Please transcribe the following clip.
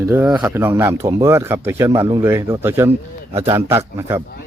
นี่เด้อครับพี่น้องน้ำท่วมเบิดครับตะเคียนบ้านลุงเลยตะเคียนอาจารย์ตักนะครับ